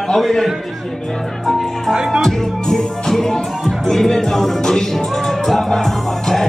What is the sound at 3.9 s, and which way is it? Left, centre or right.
Speech, centre.